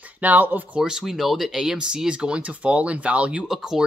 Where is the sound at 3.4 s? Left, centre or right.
Centre.